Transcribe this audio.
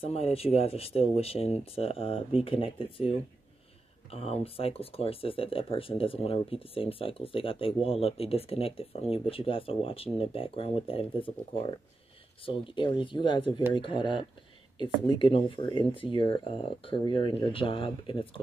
Somebody that you guys are still wishing to be connected to. Cycles card says that that person doesn't want to repeat the same cycles. They got their wall up. They disconnected from you, but you guys are watching in the background with that invisible card. So Aries, you guys are very caught up. It's leaking over into your career and your job, and it's